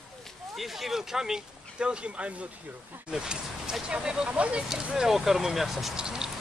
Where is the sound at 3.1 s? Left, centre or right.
Centre.